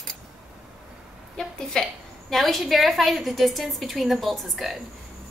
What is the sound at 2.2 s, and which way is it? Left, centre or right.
A woman's voice, centre.